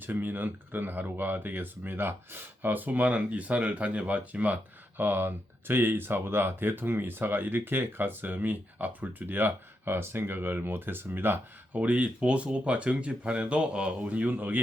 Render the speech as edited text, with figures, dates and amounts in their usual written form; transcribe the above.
저미는 그런 하루가 되겠습니다. 수많은 이사를 다녀봤지만 저의 이사보다 대통령 이사가 이렇게 가슴이 아플 줄이야 생각을 못했습니다. 우리 보수 우파 정치판에도 윤억이.